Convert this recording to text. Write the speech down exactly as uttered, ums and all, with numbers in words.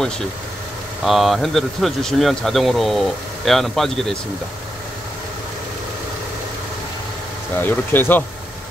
번씩 아, 핸들을 틀어주시면 자동으로 에어는 빠지게 되어 있습니다. 자, 이렇게 해서.